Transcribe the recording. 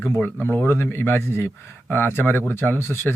ക്കുമ്പോൾ നമ്മൾ ഓരോന്നും ഇമാജിൻ ചെയ്യും. അച്ഛന്മാരെ കുറിച്ചാണെങ്കിലും സിസ്റ്റേഴ്സിനെ.